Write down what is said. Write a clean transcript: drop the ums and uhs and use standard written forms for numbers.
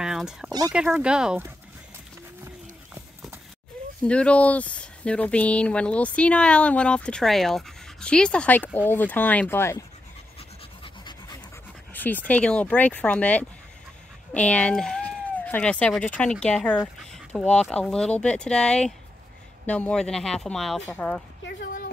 Around. Look at her go. Noodlebean went a little senile and went off the trail. She used to hike all the time, but she's taking a little break from it. And like I said, we're just trying to get her to walk a little bit today. No more than a half a mile for her. Here's a little